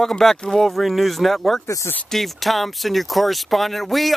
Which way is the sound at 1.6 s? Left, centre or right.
Left.